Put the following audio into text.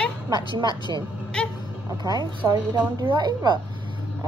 Matching, matching. Okay, so we don't want to do that either.